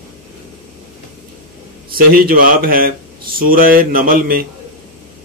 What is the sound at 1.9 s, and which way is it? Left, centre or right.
Speech, right.